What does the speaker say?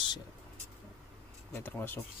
Ya. Udah termasuk